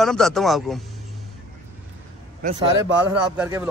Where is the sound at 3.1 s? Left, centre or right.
Centre.